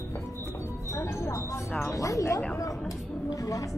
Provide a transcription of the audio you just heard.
Sawah Gadang.